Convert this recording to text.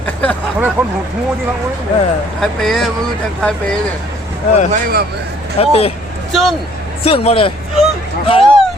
เขาเป็นคนหูหูที่ว่าโอ้ย เออ ไทเปไม่รู้จักไทเปเนี่ย เออ ไว้แบบ ไทเป ซึ่ง ซึ่งบ่เนี่ย